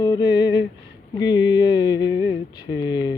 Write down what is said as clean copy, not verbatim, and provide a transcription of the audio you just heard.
গিয়েছে।